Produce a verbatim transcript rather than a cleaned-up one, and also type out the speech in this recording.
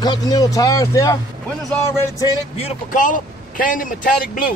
Continental tires there. Windows already tinted, beautiful color, candy metallic blue.